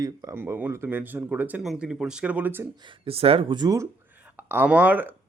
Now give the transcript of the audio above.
মূলত মেনশন করেছেন এবং তিনি পরিষ্কার বলেছেন যে স্যার, হুজুর, আমার